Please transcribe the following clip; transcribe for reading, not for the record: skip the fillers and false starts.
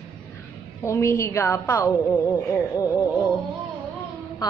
Humihiga pa. Oo.